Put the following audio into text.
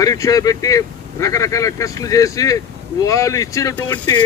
పరీక్ష పెట్టి రకరకాల టెస్టులు చేసి వాళ్ళు ఇచ్చినటువంటి.